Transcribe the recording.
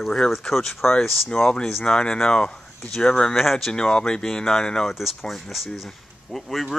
We're here with Coach Price. New Albany's 9-0. Did you ever imagine New Albany being 9-0 at this point in the season? We